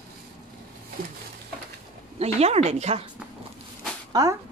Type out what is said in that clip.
那一样的，你看，啊。